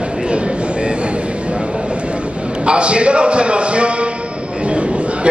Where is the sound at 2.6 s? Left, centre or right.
Right.